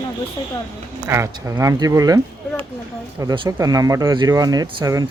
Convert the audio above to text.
অবশ্যই পারবো। আচ্ছা, নাম কি বললেন? রত্না পাল। তো দর্শক, তার নাম্বারটা 0187।